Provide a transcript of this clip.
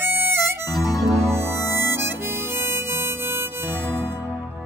(no speech)